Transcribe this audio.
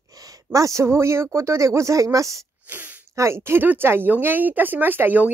まあ、そういうことでございます。はい。テドちゃん予言いたしました。予